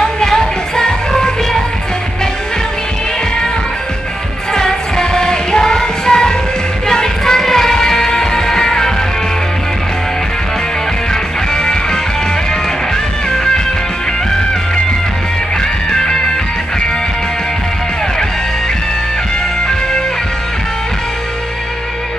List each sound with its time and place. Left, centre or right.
0.0 s music: centre
4.6 s music: centre
11.5 s music: centre
15.9 s music: centre